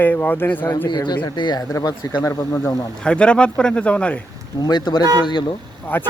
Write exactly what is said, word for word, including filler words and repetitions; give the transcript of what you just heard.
वावदाने सरांची आम्ही फॅमिली. याच्यासाठी हैदराबाद, सिकंदराबादमध्ये जाऊन आलो. हैदराबादपर्यंत जाऊन आले. मुंबईत तर बरेच वेळेस गेलो. अच्छा.